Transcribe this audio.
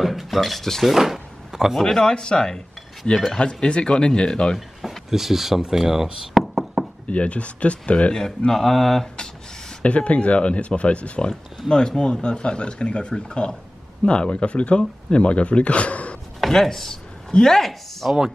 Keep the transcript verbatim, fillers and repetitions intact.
That's just it. I thought What did I say? Yeah, but has is it gotten in yet though? This is something else. Yeah, just, just do it. Yeah, no, uh... If it pings out and hits my face, it's fine. No, it's more than the fact that it's gonna go through the car. No, it won't go through the car. It might go through the car. Yes! Yes! Oh my